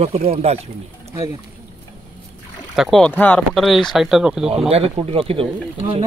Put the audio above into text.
ପାଖରେ ଅଣ୍ଡା ଆସିବନି। ଆଜ୍ଞା। ତାକୁ ଅଧା ଆରପଟରେ ଏଇ ସାଇଡ଼ଟାରେ ରଖିଦେଉ। ଅଲଗାରେ କୋଉଠି ରଖିଦେବୁ।